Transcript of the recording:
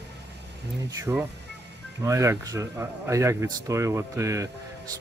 Нічого. Ну а як же, а як відстоювати?